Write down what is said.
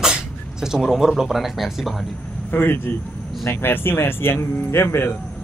Saya seumur umur belum pernah naik Mercy, Bang Adi. Widih. Naik Mercy, Mercy yang gembel.